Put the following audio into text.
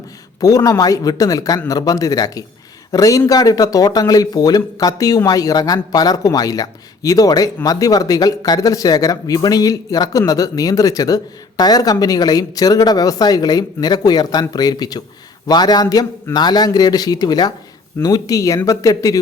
പൂർണ്ണമായി വിട്ടുനിൽക്കാൻ നിർബന്ധിതരാക്കി. Rain guard ഇട്ട തോട്ടങ്ങളിൽ പോലും കത്തിയുമായി ഇറങ്ങാൻ പലർക്കുമായില്ല. ഇതോടെ മധ്യവർത്തികൾ കരുതൽ ശേഖരം വിപണിയിൽ ഇറക്കുന്നത് നിയന്ത്രിച്ചത് ടയർ കമ്പനികളെയും ചെറുകിട വ്യവസായികളെയും നിരക്കുയർത്താൻ പ്രേരിപ്പിച്ചു. വാരാന്ത്യം നാലാം ഗ്രേഡ് ഷീറ്റ് വില 188.